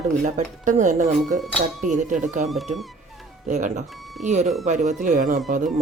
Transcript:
ഇല്ല, പെട്ടെന്ന് തന്നെ നമുക്ക് കട്ട് ചെയ്തിട്ട് എടുക്കാൻ പറ്റും. ഇതേ കണ്ടോ, ഈ ഒരു പരുവത്തിൽ വേണം അപ്പോൾ അത്.